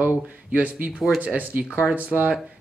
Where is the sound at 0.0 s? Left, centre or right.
Right.